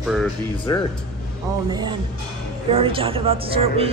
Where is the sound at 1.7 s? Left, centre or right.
Centre.